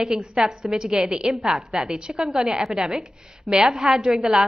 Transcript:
Taking steps to mitigate the impact that the chikungunya epidemic may have had during the last